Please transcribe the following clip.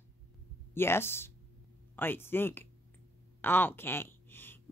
Yes, I think. Okay.